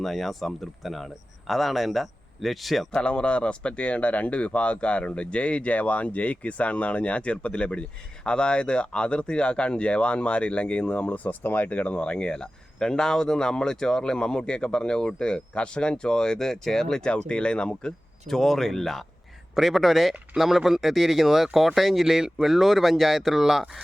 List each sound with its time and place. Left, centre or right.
0.0 s speech: centre
2.9 s speech: left
18.3 s speech: centre